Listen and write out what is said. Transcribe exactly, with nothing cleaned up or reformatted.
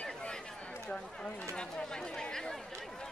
John.